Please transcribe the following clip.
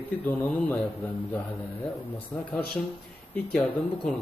Donanımla yapılan müdahaleler olmasına karşın ilk yardım bu konuda.